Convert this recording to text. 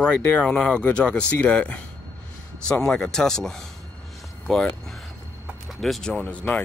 Right there, I don't know how good y'all can see that. Something like a Tesla. But this joint is nice.